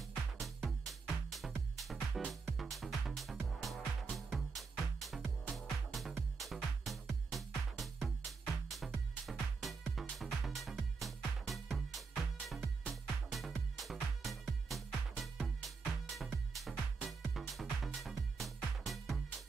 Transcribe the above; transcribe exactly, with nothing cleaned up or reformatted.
(no speech)